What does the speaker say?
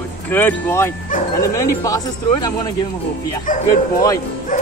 Good boy. And the minute he passes through it, I'm going to give him a hoop. Yeah, good boy.